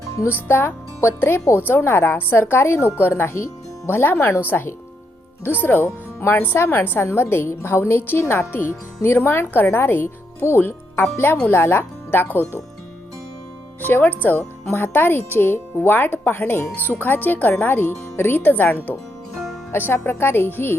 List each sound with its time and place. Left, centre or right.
0.3 s a woman's voice: left
13.8 s a woman's voice: left